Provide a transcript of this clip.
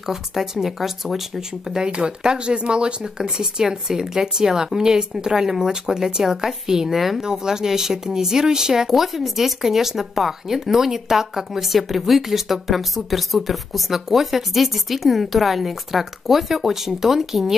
Кстати, мне кажется, очень-очень подойдет. Также из молочных консистенций для тела у меня есть натуральное молочко для тела кофейное, оно увлажняющее, тонизирующее. Кофе здесь, конечно, пахнет, но не так, как мы все привыкли, что прям супер-супер вкусно кофе. Здесь действительно натуральный экстракт кофе, очень тонкий,